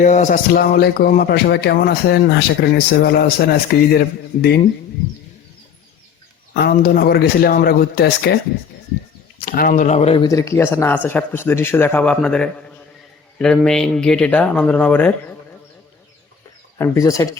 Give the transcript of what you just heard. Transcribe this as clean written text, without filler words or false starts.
আসসালামু আলাইকুম, আপনারা সবাই কেমন আছেন? আশা করি নিশ্চয়ই ভালো আছেন। আজকে ঈদের দিন আনন্দনগর গেছিলাম আমরা ঘুরতে। আজকে আনন্দনগরের ভিতরে কি আছে না আছে সব কিছু দৃশ্য দেখাবো আপনাদের। এটার মেইন গেট, এটা আনন্দনগরের। আর ভিতর সাইড।